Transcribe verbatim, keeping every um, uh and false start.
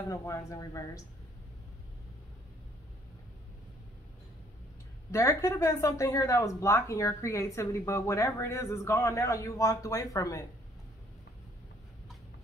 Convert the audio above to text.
Seven of Wands in reverse. There could have been something here that was blocking your creativity, but whatever it is, is gone now. You walked away from it.